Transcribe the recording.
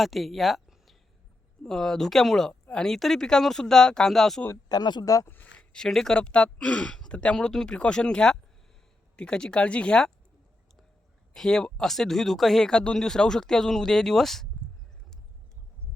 राहते या धुक्यामुळं. आणि इतरही पिकांवरसुद्धा, कांदा असो, त्यांनासुद्धा शेंडे करपतात. तर त्यामुळं तुम्ही प्रिकॉशन घ्या, पिकाची काळजी घ्या. हे असे धुई धुकं हे एखाद दोन दिवस राहू शकते अजून, उद्या दिवस.